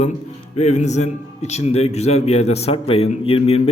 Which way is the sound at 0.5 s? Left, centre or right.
Left.